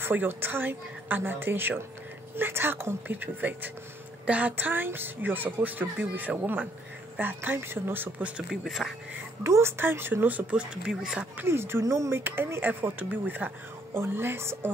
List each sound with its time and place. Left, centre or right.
0.0 s speech: right
8.6 s speech: centre
9.4 s speech: right
10.5 s speech: centre
11.3 s speech: right
12.2 s speech: right